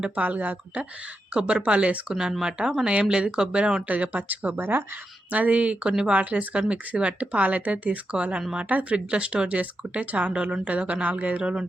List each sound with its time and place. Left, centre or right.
0.0 s speech: right
3.8 s speech: right
5.3 s speech: right